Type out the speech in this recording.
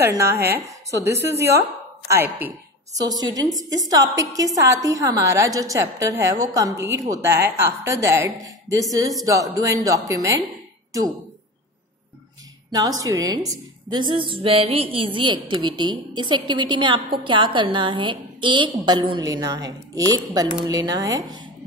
करना है। So this is your IP. So students, इस टॉपिक के साथ ही हमारा जो चैप्टर है वो कंप्लीट होता है। After that this is do and document 2। Now students, this is very easy activity. इस एक्टिविटी में आपको क्या करना है, एक बलून लेना है, एक बलून लेना है।